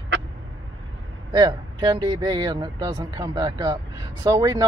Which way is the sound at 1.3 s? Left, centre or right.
Centre.